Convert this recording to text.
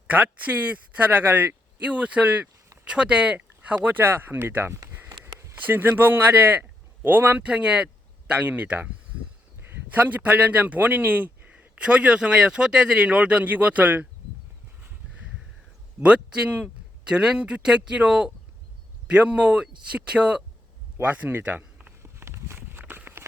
같이 살아갈 이웃을 초대하고자 합니다. 신선봉 아래 5만 평의 땅입니다. 38년 전 본인이 초지조성하여 소떼들이 놀던 이곳을 멋진 전원주택지로 변모시켜 왔습니다.